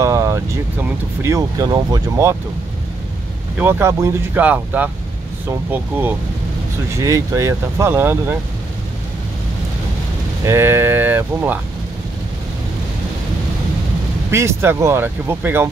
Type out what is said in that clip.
Dia que tá muito frio, que eu não vou de moto, eu acabo indo de carro, tá? Sou um pouco sujeito aí a tá falando, né? Vamos lá. Pista agora, que eu vou pegar um